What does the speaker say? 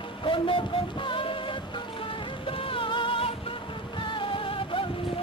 ڪونهي ڪو.